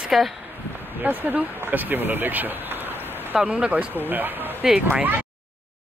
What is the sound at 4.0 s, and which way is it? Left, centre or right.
Speech, right.